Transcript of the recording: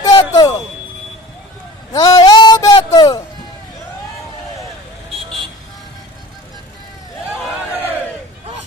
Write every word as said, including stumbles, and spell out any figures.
ಬೇಕು, ನ್ಯಾಯ ಬೇಕು.